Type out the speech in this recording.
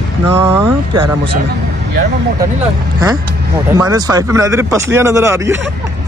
इतना प्यारा मौसम है। यार मैं मोटा नहीं लग हैं? -5 पे बना तेरी पसलियां नजर आ रही है।